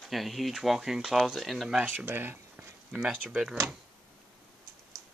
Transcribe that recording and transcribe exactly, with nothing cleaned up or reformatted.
Yeah, a huge walk-in closet in the master bath, the master bedroom.